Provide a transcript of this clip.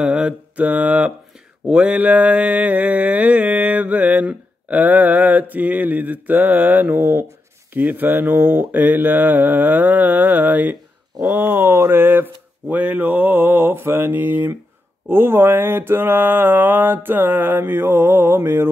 אתה ולאבן את ילידתנו, כי פנו אלי עורף ולא פנים, ובעת רעתם יאמרו.